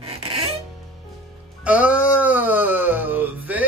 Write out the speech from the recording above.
Oh,